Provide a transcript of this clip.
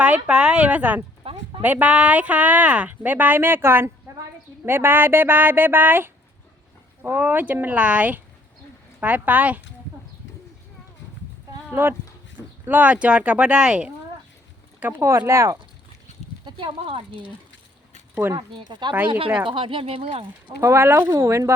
ไปไปว่าซั่น ไป บายบายค่ะบายบายแม่ก่อน บายบาย บายบายบายบายบายบายโอ้ยจะมันหลาย ไปไปรถล้อจอดกับบ่ได้กระโพดแล้ว ก็เที่ยวมาหอดนี่ ปุ่น หอดนี่ก็กลับ ไปอีกแล้ว ก็หอดเพื่อนไปเมือง เพราะว่าเราหูแม่นบ่